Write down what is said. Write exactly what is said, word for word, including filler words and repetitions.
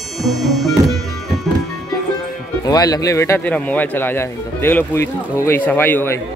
Mobile रख ले बेटा, तेरा मोबाइल चला जाए नहीं तो। देख लो पूरी हो गई सफाई हो गई।